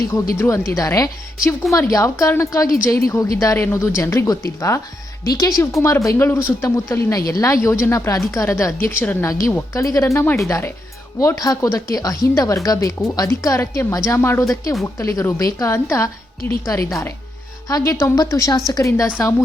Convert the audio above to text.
ಹೋಗಿದ್ರು ಅಂತಿದ್ದಾರೆ. ಶಿವಕುಮಾರ್ ಯಾವ ಕಾರಣಕ್ಕಾಗಿ ಜೈಲಿಗೆ ಹೋಗಿದ್ದಾರೆ ಅನ್ನೋದು ಜನರಿಗೆ ಗೊತ್ತಿಲ್ವಾ? ಡಿಕೆ ಶಿವಕುಮಾರ್ ಬೆಂಗಳೂರು ಸುತ್ತಮುತ್ತಲಿನ ಎಲ್ಲಾ ಯೋಜನಾ ಪ್ರಾಧಿಕಾರದ ಅಧ್ಯಕ್ಷರನ್ನಾಗಿ ಒಕ್ಕಲಿಗರನ್ನ ಮಾಡಿದ್ದಾರೆ. ವೋಟ್ ಹಾಕೋದಕ್ಕೆ ಅಹಿಂದ ವರ್ಗ ಬೇಕು, ಅಧಿಕಾರಕ್ಕೆ ಮಜಾ ಮಾಡೋದಕ್ಕೆ ಒಕ್ಕಲಿಗರು ಬೇಕಾ ಅಂತ ಕಿಡಿಕಾರಿದ್ದಾರೆ. ಹಾಗೆ 90 ಶಾಸಕರಿಂದ ಸಾಮೂಹಿಕ.